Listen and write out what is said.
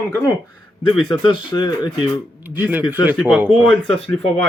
Ну, дивися, це ж эти диски, це ж типа Шліфовка. Кольца, шліфова.